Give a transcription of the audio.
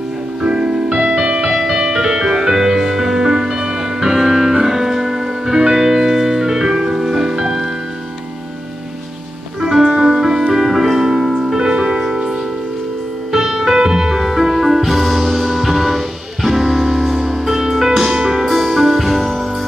(no speech)